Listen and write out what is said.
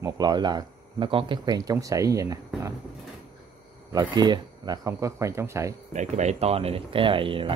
Một loại là nó có cái khoen chống sảy như vậy nè. Đó. Loại kia là không có khoen chống sảy. Để cái bẫy to này đi, cái này là.